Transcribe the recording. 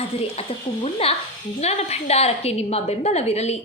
ಆದರೆ ಅದಕ್ಕೂ ಮುನ್ನ ಜ್ಞಾನ ಭಂಡಾರಕ್ಕೆ ನಿಮ್ಮ ಬೆಂಬಲವಿರಲಿ.